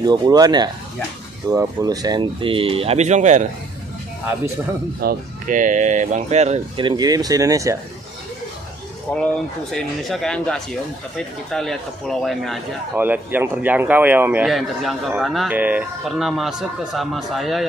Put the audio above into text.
20-an ya? Ya. 20 cm. Habis Bang Fer? Habis Bang. Oke, Bang Fer kirim-kirim se-Indonesia. Kalau untuk se-Indonesia kayak enggak sih Om, tapi kita lihat ke Pulau M aja. Oh, lihat yang terjangkau ya Om ya? Iya, yang terjangkau. Karena pernah masuk ke sama saya.